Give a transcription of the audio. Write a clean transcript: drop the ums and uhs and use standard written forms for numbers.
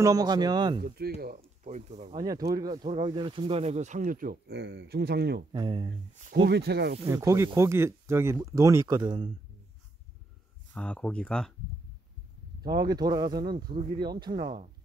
넘어가면 그쪽이가 포인트라고. 아니야, 돌아가기 전에 중간에 그 상류 쪽, 예. 중상류. 예. 그 밑에가 예, 거기 저기 논이 있거든. 아, 거기가. 저기 돌아가서는 두루길이 엄청 나와.